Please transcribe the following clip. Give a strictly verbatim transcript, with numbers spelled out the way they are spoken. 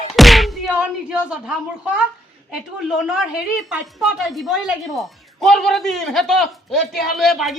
Loan দিয় নিদিয় জধা মূৰ্খ, এইটো লোনৰ হেৰি প্ৰাপ্য, তই দিবই লাগিব। ক'ৰ পৰা দিম? সেইটো এই টেহা লৈ ভাগি।